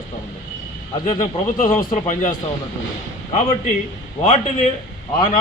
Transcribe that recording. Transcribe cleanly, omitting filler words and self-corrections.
ఉంది. అదేవిధంగా ప్రభుత్వ సంస్థలు పనిచేస్తూ ఉన్నటువంటి కాబట్టి వాటిని ఆనాడు.